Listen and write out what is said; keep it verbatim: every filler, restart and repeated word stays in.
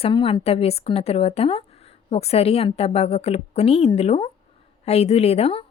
అంతా వేసుకున్న తర్వాత ఒకసారి అంతా బాగా కలుపుకొని ఇందులో ఐదు లేదా